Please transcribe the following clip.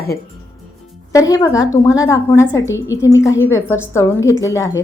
आहेत. तर हे बघा, तुम्हाला दाखवण्यासाठी इथे मी काही वेफर्स तळून घेतलेले आहेत.